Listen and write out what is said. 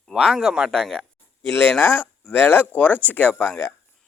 வாங்க மாட்டாங்க. இல்லைன்னா விலை குறைச்சி கேட்பாங்க.